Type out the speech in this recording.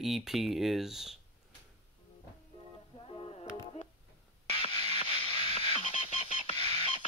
Is.